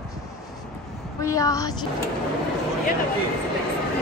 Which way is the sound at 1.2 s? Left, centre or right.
Centre.